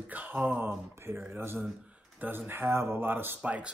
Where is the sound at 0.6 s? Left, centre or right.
Right.